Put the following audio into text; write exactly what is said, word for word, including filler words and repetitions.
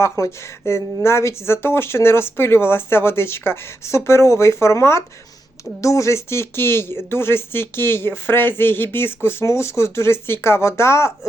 Пахнуть. Е, Навіть за того, що не розпилювалася водичка. Суперовий формат. Дуже стійкий, дуже стійкий фрезій, гібіскус, мускус, дуже стійка вода.